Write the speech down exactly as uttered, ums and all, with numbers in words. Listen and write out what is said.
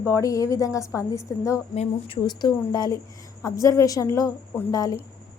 Body ఏ విధంగా స్పందిస్తుందో మేము చూస్తూ ఉండాలి, అబ్జర్వేషన్లో ఉండాలి.